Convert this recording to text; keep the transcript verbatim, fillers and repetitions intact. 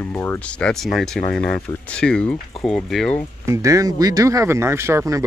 Boards. That's nineteen ninety-nine for two. Cool deal. And then we do have a knife sharpener, but